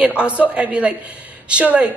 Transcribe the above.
And also Evie, like, she'll like